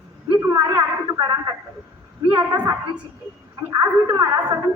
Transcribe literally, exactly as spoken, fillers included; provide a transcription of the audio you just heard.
मी कुमारी आरती तुकाराम तटकरे. मी आता सातवीत शिकते आणि आज मी तुम्हाला स्वतंत्र.